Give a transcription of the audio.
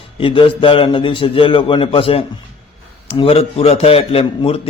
એ 10 દાડાના દિવસે જે લોકોને પાસે વ્રત પૂરા થાય એટલે મૂર્તિ.